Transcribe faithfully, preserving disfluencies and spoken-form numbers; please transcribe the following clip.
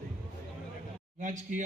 ರಾಜಕೀಯ.